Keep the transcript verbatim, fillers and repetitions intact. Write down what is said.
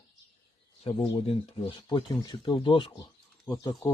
Це був один плюс. Потім чіпив доску, отаку.